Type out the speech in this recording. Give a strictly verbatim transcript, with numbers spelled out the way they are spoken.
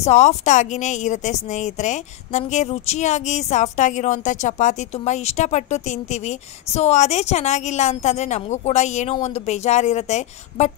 Soft ಆಗಿಯೇ ಇರುತ್ತೆ ಸ್ನೇಹಿತರೆ. ನಮಗೆ ರುಚಿಯಾಗಿ ಸಾಫ್ಟಾಗಿರುವಂಥ ಚಪಾತಿ ತುಂಬ ಇಷ್ಟಪಟ್ಟು ತಿಂತೀವಿ. ಸೊ ಅದೇ ಚೆನ್ನಾಗಿಲ್ಲ ಅಂತಂದರೆ ನಮಗೂ ಕೂಡ ಏನೋ ಒಂದು ಬೇಜಾರಿರುತ್ತೆ. ಬಟ್.